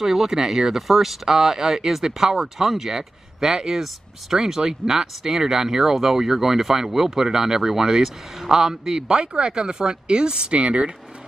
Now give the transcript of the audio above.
Looking at here, the first is the power tongue jack. That is strangely not standard on here, although you're going to find we'll put it on every one of these. The bike rack on the front is standard.